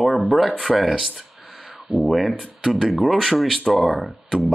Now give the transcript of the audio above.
Our breakfast. Went to the grocery store to